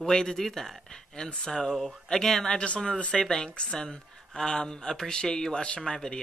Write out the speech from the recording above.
way to do that. And so, again, I just wanted to say thanks and appreciate you watching my video.